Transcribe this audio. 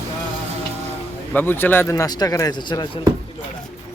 बाबू, चला आता नाश्ता करायचा. चला चला.